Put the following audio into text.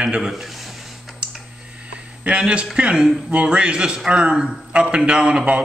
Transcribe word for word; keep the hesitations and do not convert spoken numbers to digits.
End of it. And this pin will raise this arm up and down about.